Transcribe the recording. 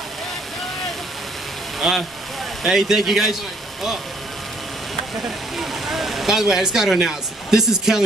Hey, thank you guys. Oh. By the way, I just got to announce, this is Kelly.